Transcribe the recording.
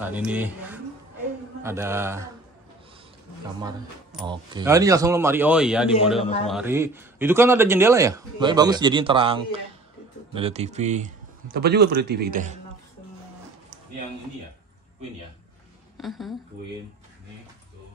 Nah, ini ada kamar. Oke. Nah, ini langsung lemari. Oh iya, di model lemari. Itu kan ada jendela ya? Bagus, jadi terang. Ada TV. Tempat juga pada TV kita ya. Ini yang ini ya, Queen ya. Queen. Ini tuh.